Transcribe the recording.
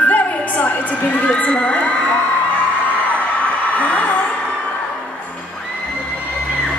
Very excited to be here tonight. Hi.